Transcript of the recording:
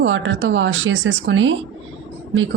వాటర్తో వాష్ చేసేసుకుని మీకు.